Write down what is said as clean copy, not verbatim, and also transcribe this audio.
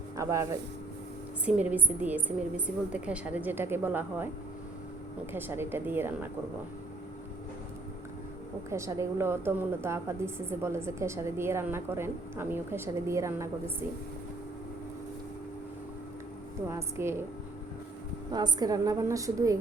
আবার সিমের বিচি দিয়ে, সিমের বিচি বলতে খেসারি যেটাকে বলা হয়, খেসারিটা দিয়ে রান্না করব। ও খেসারিগুলো তো মূলত আপা দিচ্ছে যে বলে যে খেসারি দিয়ে রান্না করেন, আমিও খেসারি দিয়ে রান্না করেছি। তো আজকে রান্না বান্না শুধু।